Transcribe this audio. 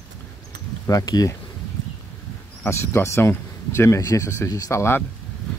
Para que a situação de emergência seja instalada.